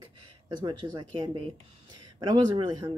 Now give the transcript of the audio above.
as much as I can be. But I wasn't really hungry.